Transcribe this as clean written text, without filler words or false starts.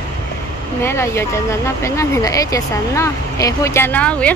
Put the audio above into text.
Mẹ là giờ cho nó bên nó thì là ít cho sẵn nó em hú cha nó.